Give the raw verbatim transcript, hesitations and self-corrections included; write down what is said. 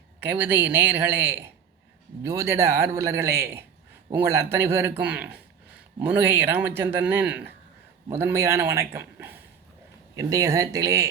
கவிதை நேயர்களே, ஜோதிட ஆர்வலர்களே, உங்கள் அத்தனை பேருக்கும் முனுகை ராமச்சந்திரனின் முதன்மையான வணக்கம். இன்றைய தினத்திலே.